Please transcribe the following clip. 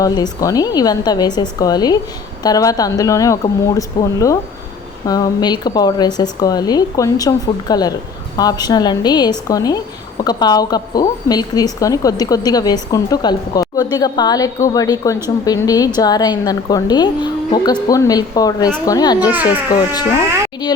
తీసుకొని ఇవంతా వేసేసుకోవాలి. తర్వాత అందులోనే ఒక 3 స్పూన్లు మిల్క్ పౌడర్ వేసేసుకోవాలి. కొంచెం food colour optional అండి, వేసుకొని ఒక పావు కప్పు మిల్క్ తీసుకొని కొద్ది కొద్దిగా వేసుకుంటూ కలుపుకోవాలి. కొద్దిగా పాలు ఎక్కువ పడి కొంచెం పిండి జారైందనుకోండి, ఒక spoon milk powder వేసుకొని అడ్జస్ట్ చేసుకోవచ్చు. వీడియో.